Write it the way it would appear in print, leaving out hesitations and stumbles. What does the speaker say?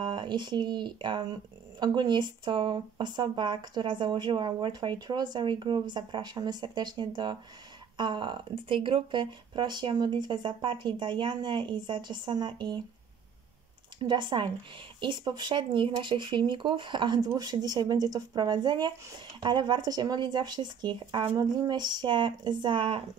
Jeśli ogólnie jest to osoba, która założyła Worldwide Rosary Group, zapraszamy serdecznie do tej grupy. Prosi o modlitwę za Patty, Dianę i za Jasona i Jasani. I z poprzednich naszych filmików, a dłuższe dzisiaj będzie to wprowadzenie, ale warto się modlić za wszystkich. A modlimy się za